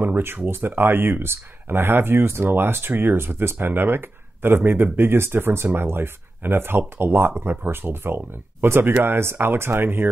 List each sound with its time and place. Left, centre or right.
0.0 s speech: right